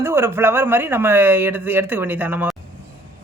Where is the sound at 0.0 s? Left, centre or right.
Centre.